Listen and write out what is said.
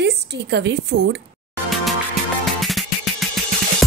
Please take away food.